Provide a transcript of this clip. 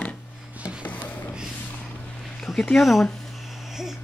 Go get the other one.